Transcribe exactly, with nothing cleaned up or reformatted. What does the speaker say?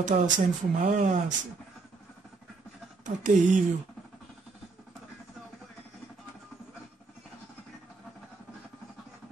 Tá saindo fumaça. Tá terrível.